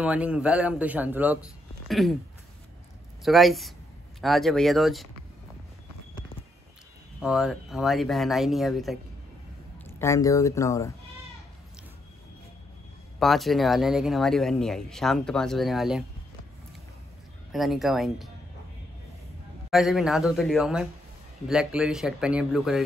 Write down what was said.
Morning, welcome to Shant vlogs. So guys, आज है भैया दूज और हमारी बहन आई नहीं है अभी तक। टाइम देखो कितना हो रहा, 5 बजने वाले हैं, लेकिन हमारी बहन नहीं आई। शाम के 5 बजने वाले हैं, पता नहीं कब आएंगी। वैसे भी नहा धो तो लिया हूँ मैं, ब्लैक कलर की शर्ट पहनी है, ब्लू कलर।